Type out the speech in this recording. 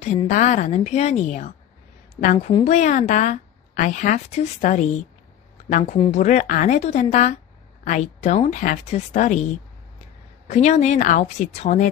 된다 라는 표현이에요. 난 공부해야 한다. I have to study. 난 공부를 안 해도 된다. I don't have to study. 그녀는 9시 전에